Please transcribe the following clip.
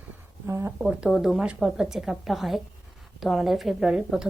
ওর তো 2 মাস পর পর চেক আপটা হয়, তো আমাদের ফেব্রুয়ারির প্রথম।